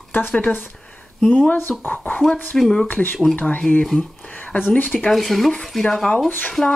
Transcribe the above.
Dass wir das nur so kurz wie möglich unterheben. Also nicht die ganze Luft wieder rausschlagen.